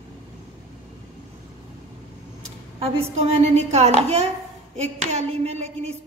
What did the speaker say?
अब इसको मैंने निकाल लिया एक प्याली में, लेकिन इस